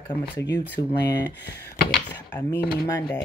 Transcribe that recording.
Coming to YouTube land with a Mimi Monday.